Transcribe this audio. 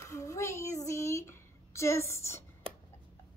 Crazy, just.